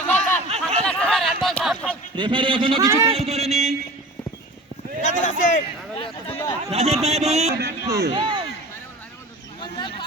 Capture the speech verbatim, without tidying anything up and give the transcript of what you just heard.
Referee এখনো কিছু call করেনি। রাজের পায়ে বল। ব্যর্থ।